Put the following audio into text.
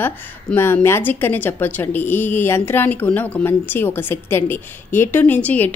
Magic అనే చెప్పొచ్చండి. ఈ యంత్రానికి ఉన్న ఒక మంచి ఒక శక్తి అండి. ఎటు నుంచి ఎటు.